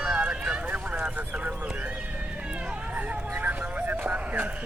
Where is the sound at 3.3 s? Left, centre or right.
Right.